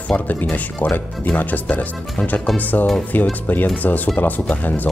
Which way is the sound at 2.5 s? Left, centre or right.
Left.